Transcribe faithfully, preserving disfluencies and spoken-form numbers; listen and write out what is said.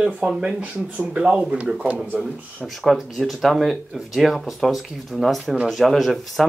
Von Menschen zum Glauben gekommen sind. Na przykład, gdzie czytamy w Dziejach Apostolskich w dwunastym rozdziale, że w samym